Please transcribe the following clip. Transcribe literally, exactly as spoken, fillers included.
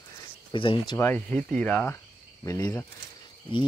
Depois a gente vai retirar, beleza? E